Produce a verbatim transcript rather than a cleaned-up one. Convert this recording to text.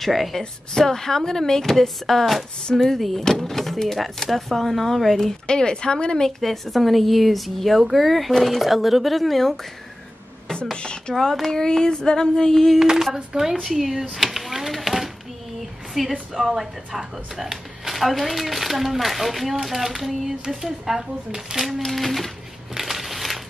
Tray. So how I'm gonna make this uh, smoothie, oops, see, I got stuff falling already. Anyways, how I'm gonna make this is I'm gonna use yogurt. I'm gonna use a little bit of milk, some strawberries that I'm gonna use. I was going to use one of the, see, this is all like the taco stuff. I was gonna use some of my oatmeal that I was gonna use. This is apples and cinnamon.